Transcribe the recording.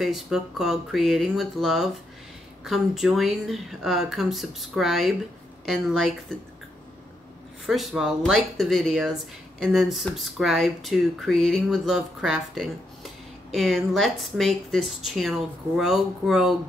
Facebook called Creating with Love. Come join, come subscribe, and like first of all, like the videos, and then subscribe to Creating with Love Crafting. And let's make this channel grow, grow,